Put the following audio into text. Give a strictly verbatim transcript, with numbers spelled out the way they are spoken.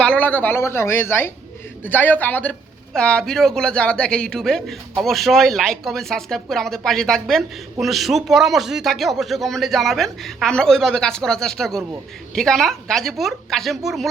ভালো লাগা ভালোবাসা হয়ে যায়। তো যাই হোক, আমাদের ভিডিওগুলো যারা দেখে ইউটিউবে অবশ্যই like, comment, subscribe করে আমাদের পাশে থাকবেন। কোনো সুপরামর্শ যদি থাকে অবশ্যই কমেন্টে জানাবেন, আমরা ওইভাবে কাজ করার চেষ্টা করব। ঠিকানা গাজীপুর কাশিমপুর।